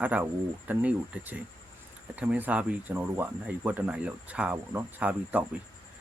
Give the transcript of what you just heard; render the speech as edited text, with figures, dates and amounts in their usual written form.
အဲ့ဒါကိုတစ်နေ့ကိုတစ်ချိန်ထမင်းစားပြီးကျွန်တော်တို့ကနိုင်ခွက်တစ်နိုင်လောက်ချားပေါ့နော်ချားပြီးတောက်ပြီး။